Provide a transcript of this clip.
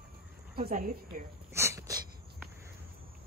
Because I live here.